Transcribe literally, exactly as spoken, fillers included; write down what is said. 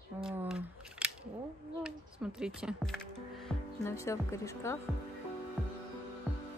О, о, смотрите, она вся в корешках.